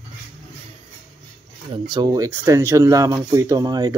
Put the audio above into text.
Yan, so extension lamang po ito mga idol.